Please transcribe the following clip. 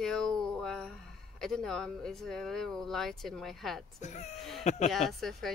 I don't know, it's a little light in my head. And yeah, so.